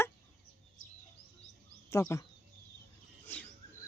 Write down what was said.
तो का.